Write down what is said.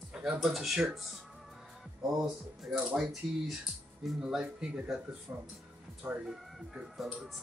I got a bunch of shirts. Oh, I got white tees, even the light pink. I got this from Target, Goodfellow. It's